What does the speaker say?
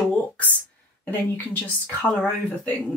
Chalks, and then you can just colour over things.